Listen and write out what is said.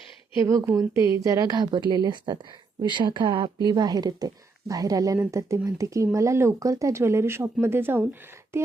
हे बघून ते जरा घाबरलेले असतात. विशाखा आपली बाहेर येते. बाहेर आल्यानंतर ते म्हणते की मला लवकर त्या ज्वेलरी शॉपमध्ये जाऊन ती